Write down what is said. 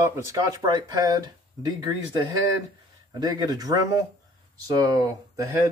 Up with Scotch-Brite pad, degrease the head. I did get a Dremel, so the head